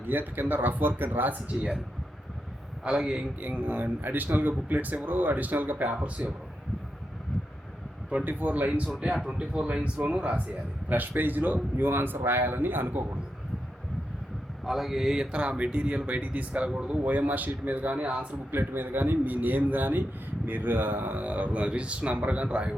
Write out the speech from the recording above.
గీత కింద rough work అని రాసి చేయాలి. అలాగే అడిషనల్గా బుక్లెట్స్ ఎవరు, అడిషనల్గా పేపర్స్ ఎవరు. 24 లైన్స్ ఉంటే ఆ 24 లైన్స్లోనూ రాసేయాలి. ఫ్రెష్ పేజ్లో న్యూ ఆన్సర్ రాయాలని అనుకోకూడదు. అలాగే ఇతర మెటీరియల్ బయటికి తీసుకెళ్ళకూడదు. ఓఎంఆర్ షీట్ మీద కానీ, ఆన్సర్ బుక్లెట్ మీద కానీ మీ నేమ్ కానీ, మీ రిజిస్టర్ నెంబర్ కానీ రాయకూడదు.